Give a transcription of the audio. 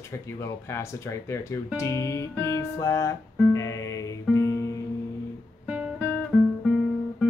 Tricky little passage right there too. D, E flat, A, B.